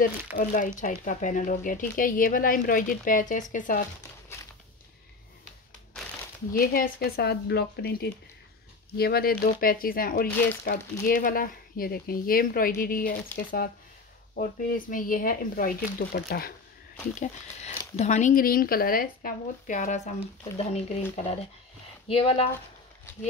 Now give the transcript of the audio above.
और right side का panel हो गया, ठीक है। ये वाला एम्ब्रॉयडर्ड पैच है इसके साथ, ये है इसके साथ ब्लॉक प्रिंटेड, ये वाले दो पैचेस हैं। और ये इसका ये वाला, ये देखें, ये एम्ब्रॉयडरी है इसके साथ। और फिर इसमें ये है एम्ब्रॉयडर्ड दुपट्टा, ठीक है। धानी ग्रीन कलर है इसका, बहुत प्यारा सा धानी ग्रीन कलर है ये वाला। ये।